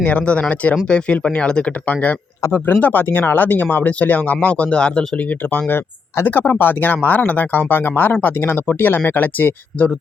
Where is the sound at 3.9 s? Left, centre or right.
Left.